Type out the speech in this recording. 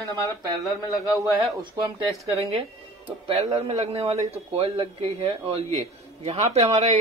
हमारा पैरेलल में लगा हुआ है, उसको हम टेस्ट करेंगे। तो पैरेलल में लगने वाले तो कॉइल लग गई है और ये यहाँ पे हमारा।